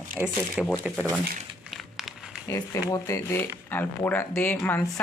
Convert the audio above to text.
Es este bote, perdón. Este bote de Alpura de manzana.